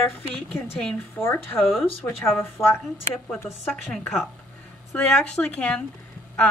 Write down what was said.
Their feet contain 4 toes, which have a flattened tip with a suction cup. So they actually can